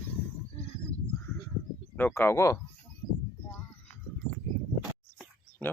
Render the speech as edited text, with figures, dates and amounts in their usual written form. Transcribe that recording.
No cow go.